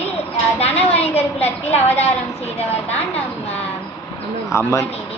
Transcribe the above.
தனவணிகர் குலத்தில் அவதாரம் செய்தவர் தான் நம்ம அம்மன்.